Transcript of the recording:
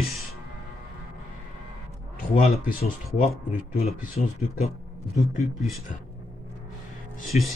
3 à la puissance 3, le tout à la puissance 2Q plus 1. Ceci.